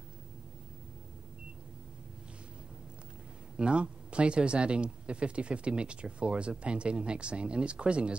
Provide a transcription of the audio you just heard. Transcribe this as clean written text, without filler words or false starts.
Now, Plato's adding the 50-50 mixture for us of pentane and hexane, and it's quizzing us.